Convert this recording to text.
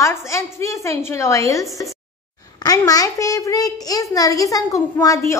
And 3 essential oils. And my favorite is Nargis and Kumkumadi